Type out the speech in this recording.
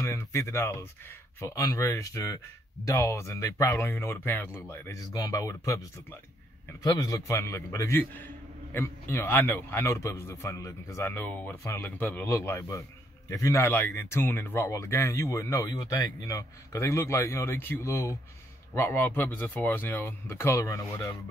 $150 for unregistered dogs, and they probably don't even know what the parents look like. They just going by what the puppies look like. And the puppies look funny looking. But if you, and you know, I know the puppies look funny looking because I know what a funny looking puppy look like. But if you're not like in tune in the Rottweiler game, you wouldn't know. You would think, you know, because they look like, you know, they cute little Rottweiler puppies as far as, you know, the coloring or whatever.